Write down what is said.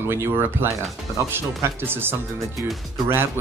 When you were a player, but optional practice is something that you grab.